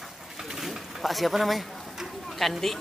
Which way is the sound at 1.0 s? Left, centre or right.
Centre.